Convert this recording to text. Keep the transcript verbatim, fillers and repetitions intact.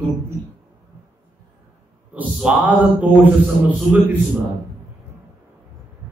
तृप्ती. तो स्वाद तोष सम सुगती सुधार.